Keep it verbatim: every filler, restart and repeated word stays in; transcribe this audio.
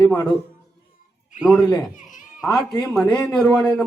ಮಾಡು. ನೋಡ್ರಿಲೆ, ಆಕಿ ಮನೆ ನಿರ್ವಹಣೆ.